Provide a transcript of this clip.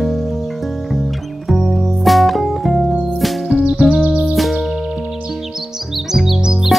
(no speech)